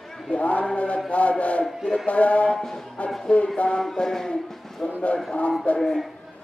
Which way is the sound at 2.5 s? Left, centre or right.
Centre.